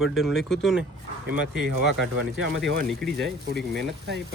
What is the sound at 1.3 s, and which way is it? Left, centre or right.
Speech, right.